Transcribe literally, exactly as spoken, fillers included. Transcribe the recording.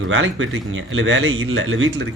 ஒரு வேலைக்கு போயிட்டு இருக்கீங்க, இல்லை வேலையே இல்லை, இல்லை வீட்டில் இருக்கீங்க.